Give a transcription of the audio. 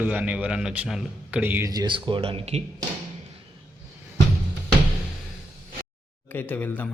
కానీ ఎవరన్నా వచ్చిన వాళ్ళు ఇక్కడ యూజ్ చేసుకోవడానికి అయితే వెళ్దాం.